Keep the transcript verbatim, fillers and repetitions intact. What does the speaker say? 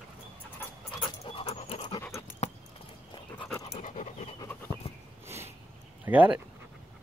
I got it.